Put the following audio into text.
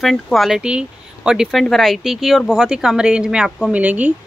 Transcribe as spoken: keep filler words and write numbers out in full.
Different quality और different variety की और बहुत ही कम रेंज में आपको मिलेगी।